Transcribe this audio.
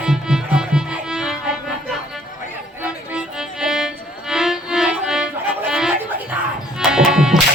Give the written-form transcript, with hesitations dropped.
வடஉலகின் அதிபதிதான்.